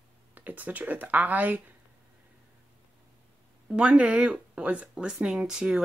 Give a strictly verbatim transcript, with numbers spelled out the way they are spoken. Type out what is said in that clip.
It's the truth. I one day was listening to